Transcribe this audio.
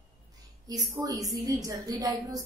इसको इजीली जल्दी डायग्नोज।